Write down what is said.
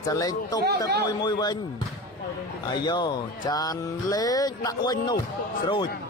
ចាលេងទប់ទឹកមួយមួយវិញ អាយ៉ូចានលេងដាក់វិញនោះស្រួច។